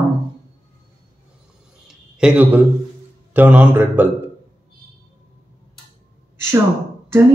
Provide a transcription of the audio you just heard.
Hey Google, turn on red bulb. Sure. Turning.